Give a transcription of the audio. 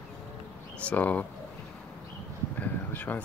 So, which one?